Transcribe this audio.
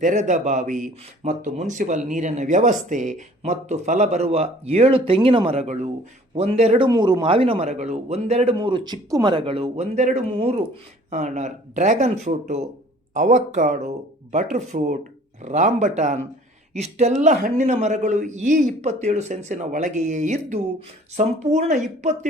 ತೆರೆದ ಬಾವಿ ಮತ್ತು ಮುನ್ಸಿಪಲ್ ನೀರಿನ ವ್ಯವಸ್ಥೆ ಮತ್ತು ಫಲ ಬರುವ 7 ತೆಂಗಿನ ಮರಗಳು, ಒಂದೆರಡು ಮೂರು ಮಾವಿನ ಮರಗಳು, ಒಂದೆರಡು ಮೂರು ಚಿಕ್ಕು ಮರಗಳು, ಒಂದೆರಡು ಮೂರು dragon fruit, avocado, butter fruit, rambutan, ಇಷ್ಟೆಲ್ಲ ಹಣ್ಣಿನ ಮರಗಳು ಈ 27 ಸೆನ್ಸಿನ ಒಳಗೆಯೇ ಇದ್ದು ಸಂಪೂರ್ಣ 27.